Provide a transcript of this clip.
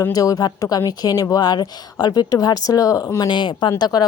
যে ওই ভাতটুকু আমি খেয়ে নেবো। আর অল্প একটু ভাত ছিল, মানে পান্তা করা।